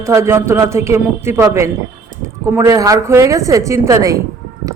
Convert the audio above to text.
যন্ত্রণা থেকে মুক্তি পাবেন। কোমরের হাড় ক্ষয়ে গেছে, চিন্তা নেই।